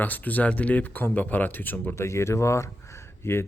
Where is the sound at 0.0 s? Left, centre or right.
Left.